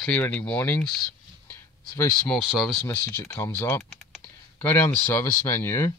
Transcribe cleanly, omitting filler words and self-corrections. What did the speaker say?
Clear any warnings. It's a very small service message that comes up. Go down the service menu.